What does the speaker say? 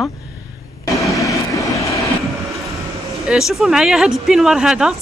شوفوا معايا هاد ال peignoir هذا.